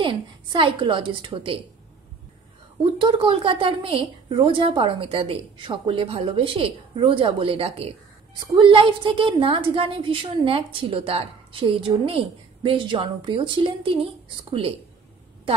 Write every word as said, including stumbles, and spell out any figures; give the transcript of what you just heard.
Psychologist হতে। উত্তর কলকাতার মেয়ে রোজা পারমিতা দে, সকলে ভালোবেসে রোজা বলে ডাকে। স্কুল লাইফ থেকে নাচ গানে ভীষণ ন্যাক ছিল তার, সেই জন্যেই বেশ জনপ্রিয় ছিলেন তিনি স্কুলে।